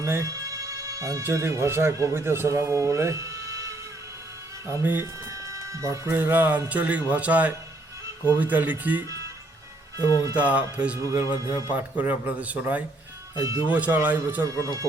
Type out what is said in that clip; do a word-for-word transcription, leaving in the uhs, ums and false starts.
নেই। আঞ্চলিক ভাষায় কবিতা শোনাবো বলে আমি বাঁকুড়া জেলার আঞ্চলিক ভাষায় কবিতা লিখি এবং তা ফেসবুকের মাধ্যমে পাঠ করে আপনাদের শোনাই। এই দু বছর আড়াই বছর কোনো।